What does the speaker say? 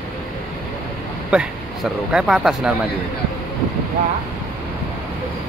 Beh, seru kayak patas Sinar Mandi. Ya.